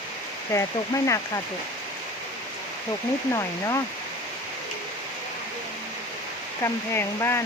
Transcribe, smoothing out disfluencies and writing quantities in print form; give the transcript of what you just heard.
แต่ตกไม่หนักค่ะตกนิดหน่อยเนาะ กำแพงบ้าน